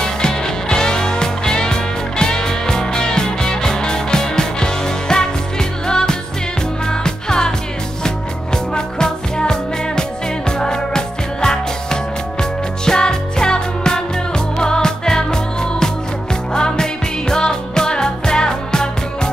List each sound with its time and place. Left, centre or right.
0.0 s music: centre
8.7 s music: centre